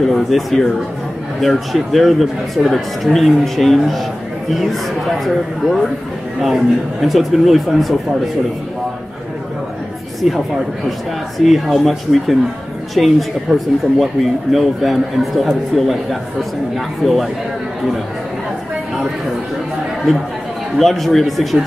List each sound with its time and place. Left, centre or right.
0.1 s speech: centre
5.2 s speech: centre
10.2 s speech: centre
16.7 s speech: centre
20.7 s speech: centre